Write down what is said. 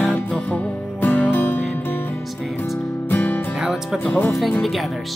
Got the whole world in his hands. Now let's put the whole thing together.